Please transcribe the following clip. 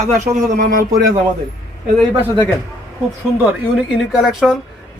হাজার শত শত মাল পরে আছে আমাদের। এই পাশে দেখেন খুব সুন্দর unique unique collection.